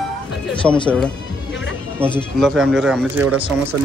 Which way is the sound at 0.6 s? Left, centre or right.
Centre.